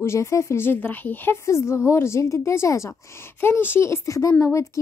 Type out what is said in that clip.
وجفاف الجلد راح يحفز ظهور جلد الدجاجة. ثاني شيء استخدام مواد.